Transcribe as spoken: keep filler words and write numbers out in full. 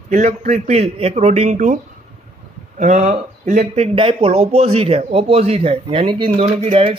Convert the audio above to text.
Electric field according to electric dipole opposite है, opposite है, यानी कि इन दोनों की डायरेक्शन।